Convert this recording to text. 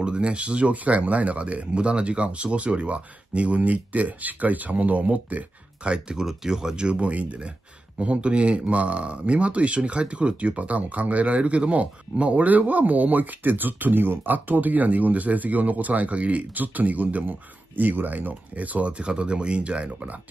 ろでね、出場機会もない中で無駄な時間を過ごすよりは、2軍に行ってしっかりしたものを持って帰ってくるっていう方が十分いいんでね。もう本当に、まあ、美馬と一緒に帰ってくるっていうパターンも考えられるけども、まあ、俺はもう思い切ってずっと2軍、圧倒的な2軍で成績を残さない限り、ずっと2軍でもいいぐらいの育て方でもいいんじゃないのかなって。